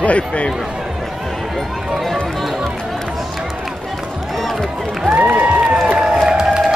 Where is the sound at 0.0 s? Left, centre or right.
Left.